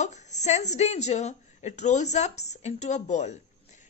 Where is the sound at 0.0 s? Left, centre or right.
Left.